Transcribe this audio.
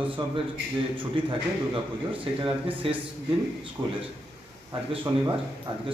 উৎসবের যে ছুটি থাকে দুর্গাপুজোর, সেটার আজকে শেষ দিন স্কুলের। আজকে শনিবার, আজকে।